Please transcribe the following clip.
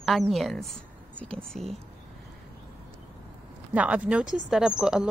onions, as you can see. Now I've noticed that I've got a